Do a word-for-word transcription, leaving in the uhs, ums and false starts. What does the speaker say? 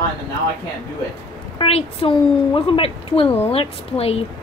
And now I can't do it. Alright, so welcome back to a Let's Play.